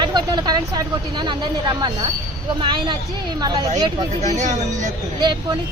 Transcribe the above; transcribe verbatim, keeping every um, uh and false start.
Shot కొట్టిన వాళ్ళు current shot కొట్టిందని అందరినీ రమ్మన్నా. ఇక మా ఆయన వచ్చి మళ్ళీ గేటు తీసి లేపుకొని.